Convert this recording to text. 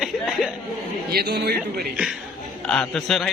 ये दोनों यूट्यूबर है. हा, तर सर.